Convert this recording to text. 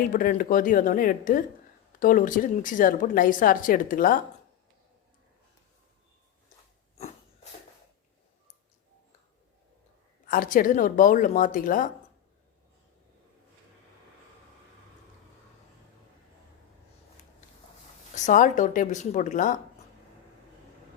போட்டு 2 கொதி வந்தோடனே எடுத்து தோல் உரிச்சிட்டு மிக்ஸி ஜாரில் போட்டு நைஸாக அரைச்சி எடுத்துக்கலாம். அரைச்சி எடுத்து ஒரு பவுலில் மாற்றிக்கலாம். சால்ட் ஒரு டேபிள் ஸ்பூன் போட்டுக்கலாம்.